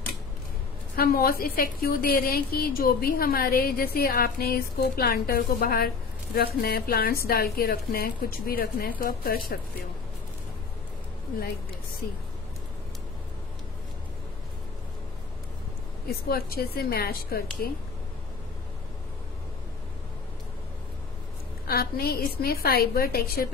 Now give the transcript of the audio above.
हम moss effect क्यों दे रहे हैं कि जो भी हमारे, जैसे आपने इसको प्लांटर को बाहर रखना है, प्लांट्स डाल के रखना है, कुछ भी रखना है तो आप कर सकते हो like this. सी, इसको अच्छे से मैश करके आपने इसमें फाइबर टेक्सचर।